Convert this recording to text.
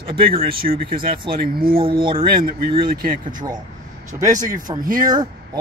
A bigger issue because that's letting more water in that we really can't control. So basically from here